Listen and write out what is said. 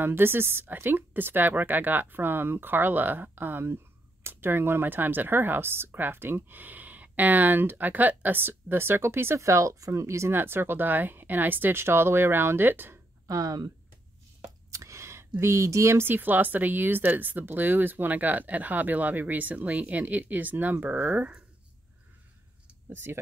This is, I think this fabric I got from Carla during one of my times at her house crafting. And I cut the circle piece of felt from using that circle die, and I stitched all the way around it. The DMC floss that I used, that it's the blue, is one I got at Hobby Lobby recently, and it is number, let's see if I